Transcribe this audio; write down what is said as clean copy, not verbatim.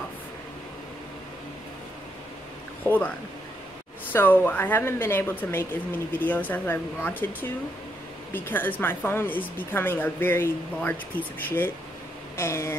Hold on. So I haven't been able to make as many videos as I wanted to because my phone is becoming a very large piece of shit, and